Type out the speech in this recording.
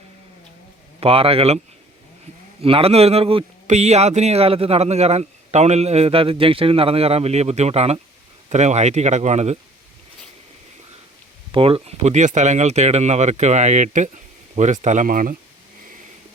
പാറകളും. നടന്നു വരുന്നവർക്ക് ഇപ്പോൾ ഈ ആധുനിക കാലത്ത് നടന്നു കയറാൻ ടൗണിൽ, അതായത് ജംഗ്ഷനിൽ നടന്നു കയറാൻ വലിയ ബുദ്ധിമുട്ടാണ്. ഇത്രയും ഹൈറ്റിൽ കിടക്കുവാണിത്. അപ്പോൾ പുതിയ സ്ഥലങ്ങൾ തേടുന്നവർക്കായിട്ട് ഒരു സ്ഥലമാണ്.